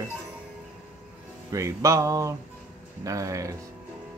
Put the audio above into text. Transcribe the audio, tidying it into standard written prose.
Great ball. Nice.